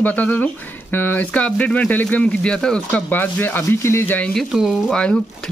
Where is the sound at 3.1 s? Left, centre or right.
Left.